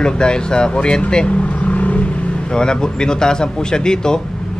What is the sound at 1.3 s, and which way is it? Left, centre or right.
Vehicle, left.